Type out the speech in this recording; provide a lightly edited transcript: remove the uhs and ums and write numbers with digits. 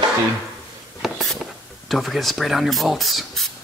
Don't forget to spray down your bolts.